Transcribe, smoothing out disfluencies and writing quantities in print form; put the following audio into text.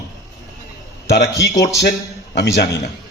তারা কি করছেন আমি জানি না।